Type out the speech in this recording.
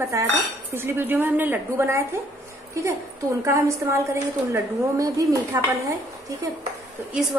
बताया था पिछली वीडियो में हमने लड्डू बनाए थे, ठीक है, तो उनका हम इस्तेमाल करेंगे। तो उन लड्डुओं में भी मीठापन है, ठीक है। तो इस